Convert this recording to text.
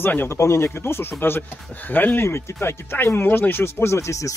В дополнение к видосу, что даже галимый Китай можно еще использовать, если.